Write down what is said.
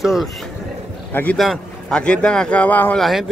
Aquí están acá abajo la gente.